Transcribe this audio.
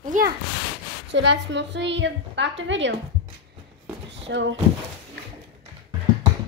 Yeah, so that's mostly about the video. So.